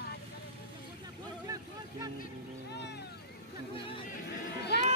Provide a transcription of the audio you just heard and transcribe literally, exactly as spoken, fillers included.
Two zero one.